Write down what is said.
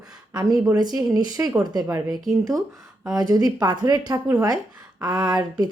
আমি বলেছি নিশ্চয়ই করতে পারবে, কিন্তু যদি পাথরের ঠাকুর হয় আর।